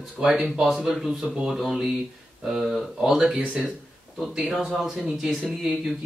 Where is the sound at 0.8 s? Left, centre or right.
Centre.